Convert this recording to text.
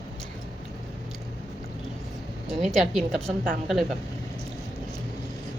อันนี้จะกินกับส้มตำก็เลยแบบ